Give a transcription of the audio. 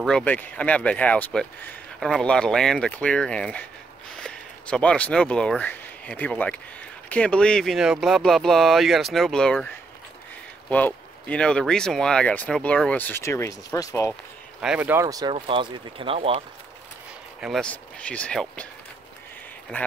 Real big, I mean, I have a big house, but I don't have a lot of land to clear, and so I bought a snowblower, and people are like, I can't believe, you know, blah, blah, blah, you got a snowblower. Well, you know, the reason why I got a snowblower was there's two reasons. First of all, I have a daughter with cerebral palsy that cannot walk unless she's helped. And I